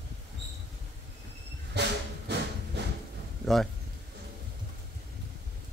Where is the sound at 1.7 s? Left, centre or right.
Right.